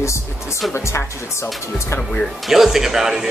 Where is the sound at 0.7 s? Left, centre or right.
Left.